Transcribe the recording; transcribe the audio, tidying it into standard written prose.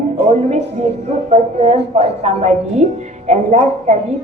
Always be a good person for somebody. And last sekali,